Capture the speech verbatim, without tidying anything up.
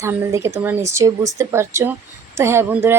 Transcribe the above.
Thumbnail দেখে তোমরা নিশ্চয়ই বুঝতে পারছো। তো হ্যাঁ বন্ধুরা।